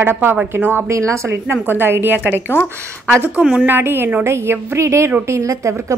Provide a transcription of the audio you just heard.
கடப்பா வைக்கணும் அப்படின்லாம் சொல்லிட்டு நமக்கு வந்து ஐடியா கிடைக்கும். அதுக்கு முன்னாடி என்னோட எவ்ரிடே ரொட்டீனில் தவிர்க்க